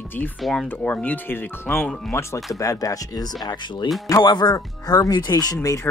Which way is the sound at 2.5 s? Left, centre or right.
Left.